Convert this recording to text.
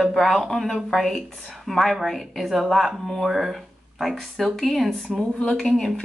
The brow on the right, my right, is a lot more like silky and smooth looking and